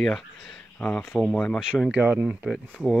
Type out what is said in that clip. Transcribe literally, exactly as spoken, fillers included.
Uh, for my mushroom garden, but or